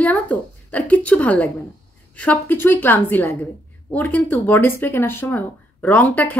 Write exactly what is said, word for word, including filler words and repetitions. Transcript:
জানো তো, তার কিচ্ছু ভাল লাগবে না, সব কিছুই ক্লামজি লাগবে। ওর কিন্তু বডি স্প্রে কেনার সময়ও রংটা।